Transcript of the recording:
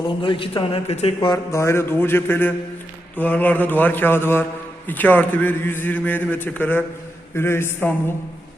Salonda iki tane petek var. Daire doğu cepheli. Duvarlarda duvar kağıdı var. 2+1 127 metrekare. Bire İstanbul.